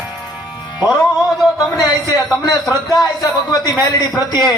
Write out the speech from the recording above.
ભરોસો જો તમને હશે, તમને શ્રદ્ધા હશે ભગવતી મેલડી પ્રત્યે.